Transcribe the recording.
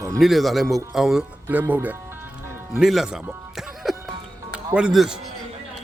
နေ့လယ်စာလည်းမဟုတ်အောင်လည်းမဟုတ်တဲ့နေ့လယ်စာပေါ့။ What is this?